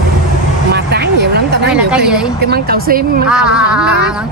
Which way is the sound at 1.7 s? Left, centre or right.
Centre.